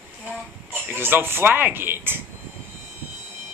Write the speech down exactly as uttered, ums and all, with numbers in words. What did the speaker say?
Yeah. Because they'll flag it.